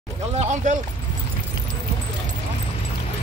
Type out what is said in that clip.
يلا يا عمده يلا.